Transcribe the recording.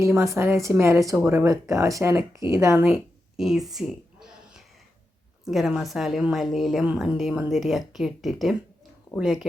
മസാല വെച്ച് മേലെ ചോറ് വെക്കുക. പക്ഷേ എനിക്ക് ഇതാണ് ഈസി. ഗരം മസാലയും മല്ലിയിലും അണ്ടിയും മുന്തിരിയൊക്കെ ഇട്ടിട്ട് ഉള്ളിയൊക്കെ.